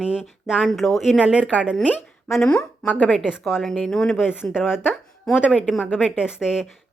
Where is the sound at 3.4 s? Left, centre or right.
Centre.